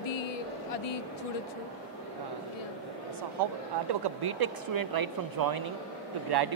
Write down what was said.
అది చూడొచ్చు. So how అంటే ఒక BTech student right from joining to graduate.